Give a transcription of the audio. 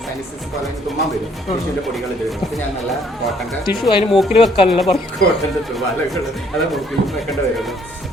സൈനസിസ് പോലെ തുമ്മാൻ വരും, ടിഷ്യൂന്റെ പൊടികൾ ഇത് വരും. അപ്പോൾ ഞാൻ നല്ല കോട്ടന്റെ ടിഷ്യൂ അതിന് മൂക്കിൽ വെക്കാനല്ല പറയും. കോട്ടന്റെ തുവാലകൾ അത് മൂക്കിൽ വെക്കേണ്ടി വരുള്ളൂ.